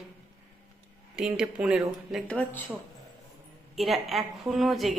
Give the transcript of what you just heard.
3:15, দেখতে পাচ্ছ? এরা এখনও জেগে।